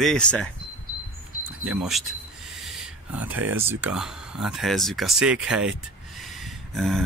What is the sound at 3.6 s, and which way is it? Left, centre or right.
Speech, centre.